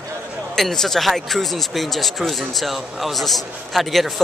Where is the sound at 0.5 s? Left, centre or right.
Centre.